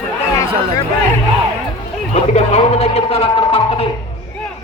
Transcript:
కొద్దిగా సౌండ్ తగ్గించాలి అక్కడ పక్కనే.